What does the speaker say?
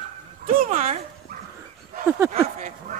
Doe maar. Braaf, hè.